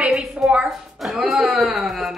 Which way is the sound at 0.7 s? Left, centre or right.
Centre.